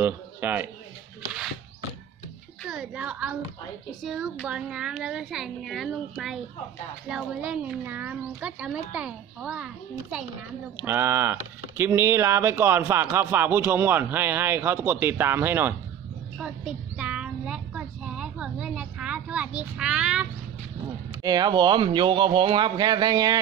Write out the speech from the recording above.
ใช่ เกิดเราเอาซื้อลูกบอลน้ำแล้วก็ใส่น้ำลงไป เรามาเล่นในน้ำมันก็จะไม่แตกเพราะว่ามันใส่น้ำลงไป คลิปนี้ลาไปก่อนฝากครับฝากผู้ชมก่อนให้เขากดติดตามให้หน่อย กดติดตามและกดแชร์ให้ผมด้วยนะคะ สวัสดีครับ นี่ครับผมอยู่กับผมครับแค่แท้แง